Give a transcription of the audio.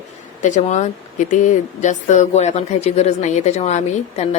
त्याच्यामुळं किती जास्त गोळ्या पण खायची गरज नाहीये. त्याच्यामुळे आम्ही त्यांना.